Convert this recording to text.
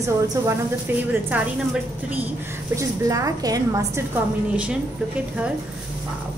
Is also one of the favorites. Saree number 3, which is black and mustard combination. Look at her. Wow.